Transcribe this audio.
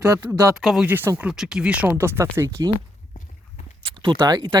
Dodatkowo gdzieś są kluczyki, wiszą do stacyjki. Tutaj i tak.